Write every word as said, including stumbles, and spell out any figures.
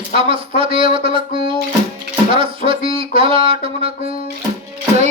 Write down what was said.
సమస్త దేవతలకు, సరస్వతి కోలాటమునకు. జై.